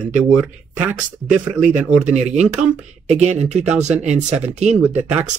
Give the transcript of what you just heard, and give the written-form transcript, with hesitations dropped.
They were taxed differently than ordinary income. Again, in 2017, with the tax